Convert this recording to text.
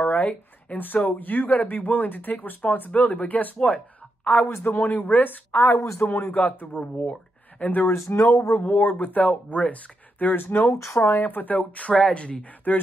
All right? And so you got to be willing to take responsibility. But guess what? I was the one who risked. I was the one who got the reward. And there is no reward without risk. There is no triumph without tragedy. There is